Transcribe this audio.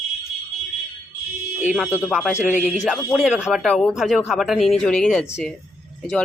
এই মাত্র তো পাপা এসে রেগে গেছিল, আবার পড়ে যাবে খাবারটা, ও ভাবছে ও খাবারটা নিয়ে নিয়ে চলে রেগে যাচ্ছে। জল।